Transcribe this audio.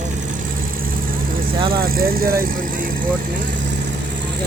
ఇది చాలా డేంజర్ అయిపోయింది ఈ బోట్ని.